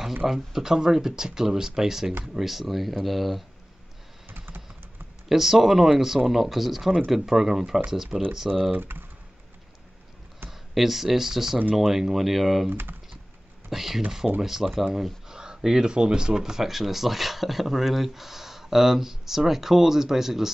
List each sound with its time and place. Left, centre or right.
0.3 s speech: centre
4.3 s computer keyboard: right
5.3 s speech: centre
8.7 s speech: right
10.7 s speech: centre
12.6 s speech: right
13.7 s speech: centre
15.2 s speech: centre